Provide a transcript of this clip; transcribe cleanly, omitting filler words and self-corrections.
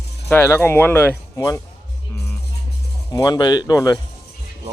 ใช่แล้วก็ม้วนเลย ม้วน ม้วนไปโน่นเลย